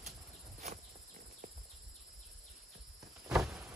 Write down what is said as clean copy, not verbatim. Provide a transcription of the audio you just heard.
(no speech)